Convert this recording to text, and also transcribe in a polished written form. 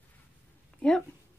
Yep.